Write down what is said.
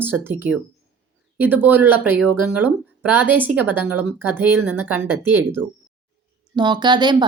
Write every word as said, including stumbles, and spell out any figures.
ശ്രദ്ധിക്കൂ. ഇതുപോലുള്ള പ്രയോഗങ്ങളും പ്രാദേശിക പദങ്ങളും കഥയിൽ നിന്ന് കണ്ടെത്തി എഴുതൂ. നോക്കാതെയും.